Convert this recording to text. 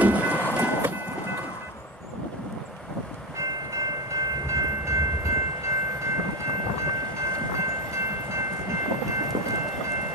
(no speech)